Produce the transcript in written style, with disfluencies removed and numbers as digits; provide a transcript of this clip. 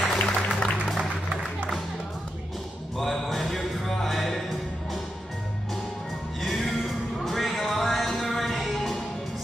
But when you're crying, you bring on the rain.